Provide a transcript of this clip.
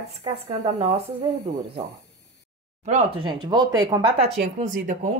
Descascando as nossas verduras, ó. Pronto, gente, voltei com a batatinha cozida com